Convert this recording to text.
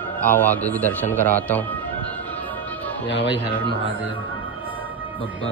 आओ आगे भी दर्शन कराता हूँ। यहाँ भाई हर हर महादेव, बब्बा।